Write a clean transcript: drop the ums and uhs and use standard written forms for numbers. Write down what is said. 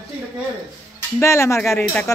Dale, Margarita.